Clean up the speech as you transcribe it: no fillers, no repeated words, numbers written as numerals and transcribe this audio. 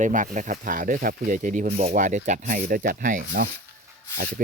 ได้มากนะครับถาเด้อครับผู้ใหญ่ใจดีเพิ่นบอกว่าเดี๋ยวจัดให้เดี๋ยวจัดให้เนาะ อาจจะเป็น